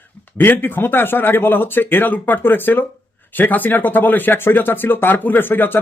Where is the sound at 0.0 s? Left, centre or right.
Left.